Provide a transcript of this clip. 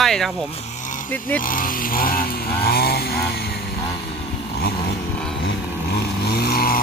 ร่นะครับผม นิดนิด